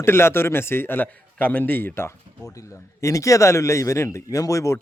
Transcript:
ബോട്ടില്ലാത്തൊരു message അല്ല comment ചെയ്യട്ടാ. ബോട്ടില്ല. എനിക്ക് ഏതായാലും ഇല്ല, ഇവനുണ്ട്. ഇവൻ പോയി ബോട്ട്.